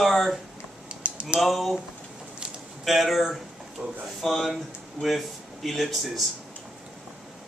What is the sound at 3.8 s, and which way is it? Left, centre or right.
Speech, centre.